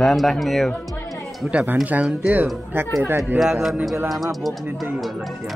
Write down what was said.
धान राख्ने हो। उता भान्सा हुन्थ्यो, ठ्याक्कै यता बिहा गर्ने बेलामा बोक्ने त्यही हो लठिया।